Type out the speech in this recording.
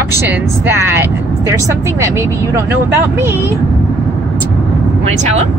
Auctions that there's something that maybe you don't know about me. Want to tell them?